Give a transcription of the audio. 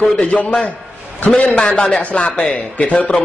គុយតែយំហ៎ គ្មានបានដល់អ្នកស្លាប់ទេ គេធ្វើព្រំ។